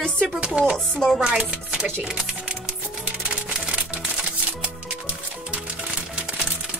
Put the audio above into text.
Super cool slow rise squishies.